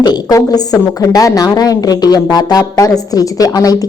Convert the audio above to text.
ಕಾಂಗ್ರೆಸ್ ಮುಖಂಡ ನಾರಾಯಣ ರೆಡ್ಡಿ ಎಂಬಾತ ಪರಸ್ತ್ರೀ ಜೊತೆ ಅನೈತಿಕ.